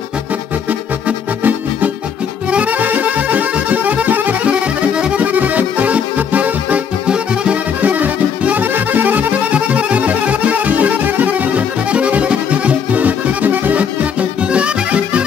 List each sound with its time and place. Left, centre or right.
0.7 s music: right